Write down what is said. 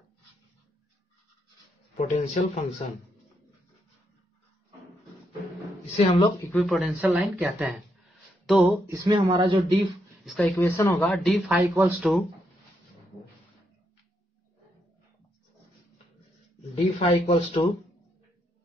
Potential function, इसे हम लोग इक्विपोटेंशियल लाइन कहते हैं। तो इसमें हमारा जो डी, इसका इक्वेशन होगा d phi equals to।